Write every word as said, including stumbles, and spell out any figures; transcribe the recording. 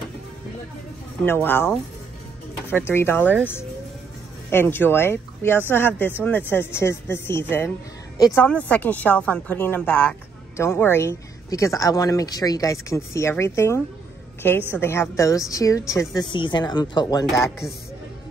Noel for three dollars. Enjoy. We also have this one that says "Tis the season." It's on the second shelf. I'm putting them back. Don't worry, because I want to make sure you guys can see everything. Okay, so they have those two, "Tis the season." I'm gonna put one back because